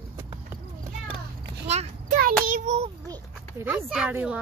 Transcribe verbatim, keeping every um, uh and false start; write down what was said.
Yeah. Daddy It is Daddy Long.